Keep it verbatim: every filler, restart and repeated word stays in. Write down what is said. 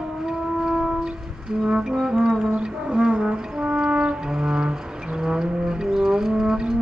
(no speech)